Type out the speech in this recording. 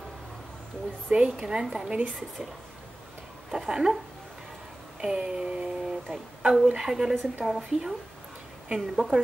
وازاي كمان تعملي السلسلة. اتفقنا؟ طيب أول حاجة لازم تعرفيها ان بكرة.